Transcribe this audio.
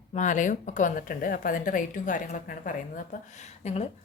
മാലയും ഒക്കെ വന്നിട്ടുണ്ട്. അപ്പോൾ അതിന്റെ റേറ്റും കാര്യങ്ങളൊക്കെയാണ് പറയുന്നത്. അപ്പോൾ നിങ്ങൾ